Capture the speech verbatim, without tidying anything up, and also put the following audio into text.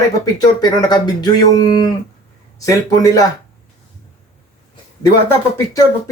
Pa-picture pero naka-video yung cellphone nila. Diwata, pa-picture, pa.